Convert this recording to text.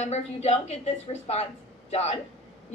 Remember, if you don't get this response done,